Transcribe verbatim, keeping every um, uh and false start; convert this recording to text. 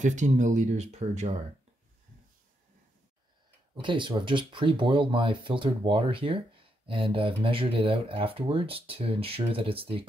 fifteen milliliters per jar. Okay, so I've just pre-boiled my filtered water here, and I've measured it out afterwards to ensure that it's the